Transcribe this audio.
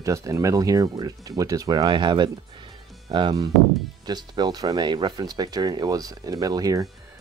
Just in the middle here, which is where I have it. Just built from a reference picture. It was in the middle here.